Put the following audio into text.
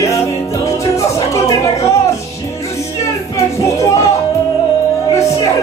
Que tu passes à côté de la grâce. Le ciel peut être pour toi. Le ciel.